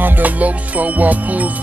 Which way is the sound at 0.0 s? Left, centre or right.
Right.